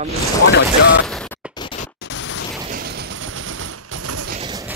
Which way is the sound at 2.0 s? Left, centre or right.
Left.